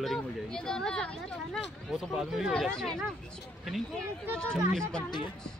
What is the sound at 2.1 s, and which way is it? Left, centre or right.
Speech, centre.